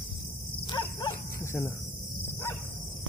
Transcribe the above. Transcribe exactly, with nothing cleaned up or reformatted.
Saan na?